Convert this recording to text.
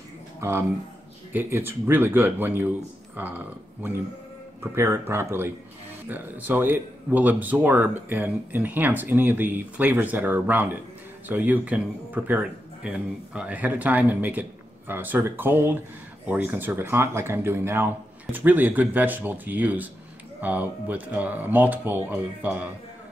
It's really good when you prepare it properly. So it will absorb and enhance any of the flavors that are around it. So you can prepare it ahead of time and make it, serve it cold, or you can serve it hot like I'm doing now. It's really a good vegetable to use with a multiple of